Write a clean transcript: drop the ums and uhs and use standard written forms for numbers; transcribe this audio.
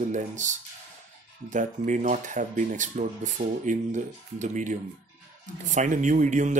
The lens that may not have been explored before in the medium. Find a new idiom.